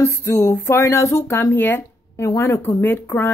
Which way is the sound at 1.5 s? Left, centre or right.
Left.